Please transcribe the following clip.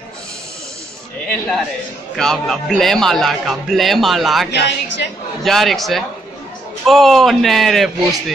Έλα ρε. Καύλα, μπλε μαλάκα, μπλε μαλάκα. Για ρίξε. Για ρίξε. Ω, ναι ρε πούστη.